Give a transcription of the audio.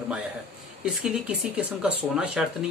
फरमाया है। इसके लिए किसी किस्म का सोना शर्त नहीं।